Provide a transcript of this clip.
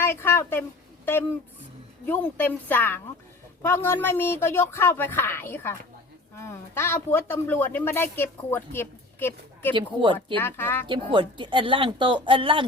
ได้ข้าวเต็มเต็ม ยุ่งเต็มสางพอเงินไม่มีก็ยกข้าวไปขายค่ะ ถ้าเอาผัวตำรวจนี่ไม่ได้เก็บขวดเก็บ เก็บขวด นะคะ เก็บขวดเอ็นล่างโต๊ะเอ็นล่าง